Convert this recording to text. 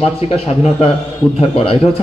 মাতৃকার স্বাধীনতা উদ্ধার করা, এটা হচ্ছে।